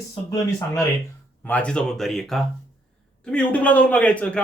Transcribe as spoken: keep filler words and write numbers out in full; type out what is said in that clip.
सगळं मी सांगणार आहे. माझी जबाबदारी आहे का? तुम्ही युट्यूबला जाऊन बघायचं.